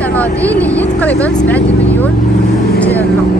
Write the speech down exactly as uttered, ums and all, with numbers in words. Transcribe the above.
كندي اللي هي تقريبا سبعة المليون ديالنا.